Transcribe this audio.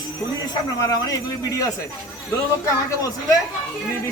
পুলিশের সামনে মারামারি, এগুলি ভিডিও আছে। দুপক্ষ আমাকে বলছে যে।